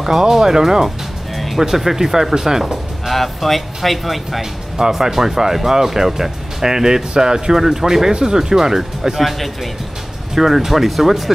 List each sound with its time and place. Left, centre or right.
0.0 s speech: centre
1.3 s music: centre
1.6 s speech: centre
3.1 s speech: centre
4.4 s speech: centre
10.3 s speech: centre